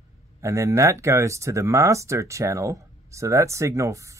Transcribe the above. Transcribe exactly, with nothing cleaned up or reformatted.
And then that goes to the master channel. So that signal